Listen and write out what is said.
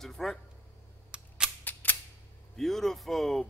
To the front. Beautiful.